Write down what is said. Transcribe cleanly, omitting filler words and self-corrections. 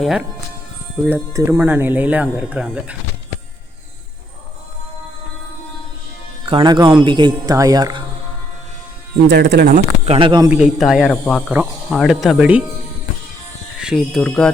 தாயார் உள்ள திருமண நிலையில் அங்கே இருக்கிறாங்க. கனகாம்பிகை தாயார். இந்த இடத்துல நம்ம கனகாம்பிகை தாயாரை பார்க்குறோம். அடுத்தபடி ஸ்ரீ துர்கா.